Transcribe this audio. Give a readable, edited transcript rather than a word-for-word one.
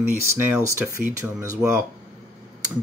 These snails to feed to them as well.